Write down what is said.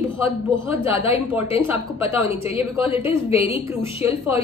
बहुत बहुत ज्यादा इंपॉर्टेंस आपको पता होनी चाहिए because it is very crucial for